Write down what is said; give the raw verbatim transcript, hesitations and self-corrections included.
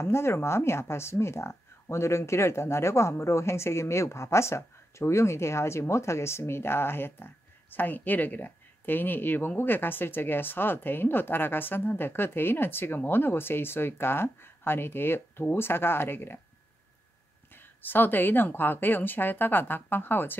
밤낮으로 마음이 아팠습니다. 오늘은 길을 떠나려고 하므로 행색이 매우 바빠서 조용히 대하지 못하겠습니다 하였다. 상이 이르기를 대인이 일본국에 갔을 적에 서 대인도 따라갔었는데 그 대인은 지금 어느 곳에 있소이까 하니 대, 도사가 아뢰기를 서대인은 과거에 응시하였다가 낙방하고.